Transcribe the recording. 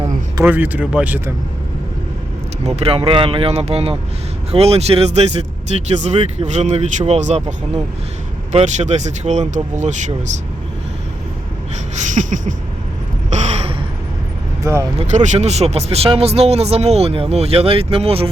Провітрюю, бачите. Бо прям реально я, напевно, хвилин через 10 тільки звик і вже не відчував запаху. Ну, перші 10 хвилин то було щось. Да, ну коротше, ну що, поспішаємо знову на замовлення. Ну, я навіть не можу.